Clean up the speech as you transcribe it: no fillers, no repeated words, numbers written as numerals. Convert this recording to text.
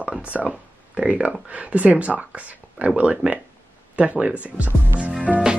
On. So there you go. The same socks, I will admit. Definitely the same socks.